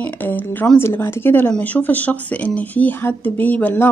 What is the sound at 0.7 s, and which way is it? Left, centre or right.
A woman's voice, left.